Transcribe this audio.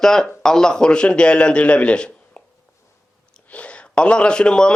Da Allah korusun değerlendirilebilir. Allah Resulü Muhammed.